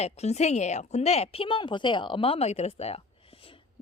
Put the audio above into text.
군생이에요. 근데 피멍 보세요. 어마어마하게 들었어요.